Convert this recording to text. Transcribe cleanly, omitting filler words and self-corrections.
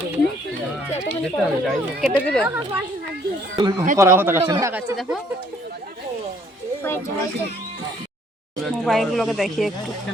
কেটে দেবে। করা কথা কাছে না। মোবাইলগুলোকে দেখি একটু।